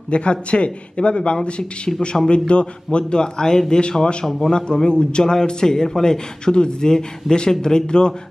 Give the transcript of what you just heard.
দেখাচ্ছে। এভাবে বাংলাদেশ একটি শিল্প সমৃদ্ধ মধ্য আয়ের দেশ হওয়ার সম্ভাবনা ক্রমে উজ্জ্বল হয়ে উঠছে। এর ফলে শুধু যে দেশের দরিদ্র